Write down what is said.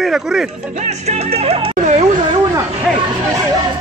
A correr. De una, de una. Hey.